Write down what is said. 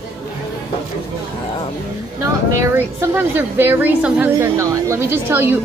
Not very. Sometimes they're very, sometimes they're not. Let me just tell you.